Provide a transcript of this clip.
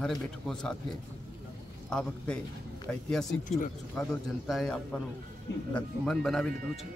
વધારે બેઠકો સાથે આ વખતે ઐતિહાસિક ચુકાદો જનતાએ આપવાનું મન બનાવી લીધું છે.